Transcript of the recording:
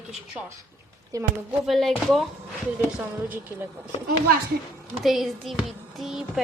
Jakieś książki. Tutaj mamy głowę Lego. Tutaj są ludziki Lego. O właśnie. Tutaj jest DVD,